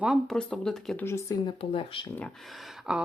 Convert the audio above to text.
Вам просто буде таке дуже сильне полегшення.